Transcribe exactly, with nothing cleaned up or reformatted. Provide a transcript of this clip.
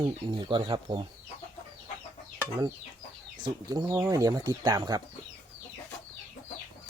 นี่ก่อนครับผม มัน สุกจังน้อยเดี๋ยวมาติดตามครับ